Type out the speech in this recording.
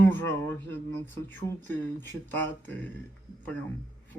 Дуже огидно це чути, читати. Прям.